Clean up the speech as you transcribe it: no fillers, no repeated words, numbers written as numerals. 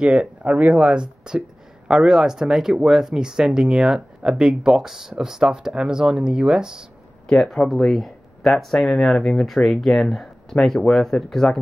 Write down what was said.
I realized to make it worth me sending out a big box of stuff to Amazon in the US, get probably that same amount of inventory again to make it worth it, because I can